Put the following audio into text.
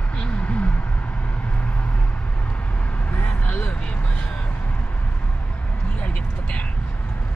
Math, I love you, but you gotta get the fuck out.